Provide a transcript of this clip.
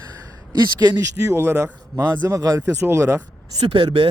İç genişliği olarak, malzeme kalitesi olarak Süper B.